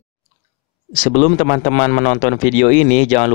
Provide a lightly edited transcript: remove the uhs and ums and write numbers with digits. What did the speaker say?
Sebelum teman-teman menonton video ini, jangan